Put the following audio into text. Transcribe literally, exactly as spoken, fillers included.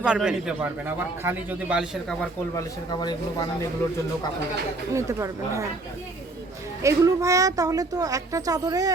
পারবেন। নিতে পারবেন। আবার খালি যদি বালিশের কাভার, কোল বালিশের কাভার এগুলো বানান, এগুলোর জন্য কাপড় নিতে পারবেন। নিতে পারবেন, হ্যাঁ। এগুলো ভাইয়া তাহলে তো একটা চাদরে।